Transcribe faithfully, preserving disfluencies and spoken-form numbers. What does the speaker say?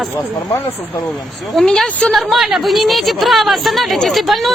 У вас нормально со здоровьем все? У меня все нормально, вы не имеете права останавливать, если больной.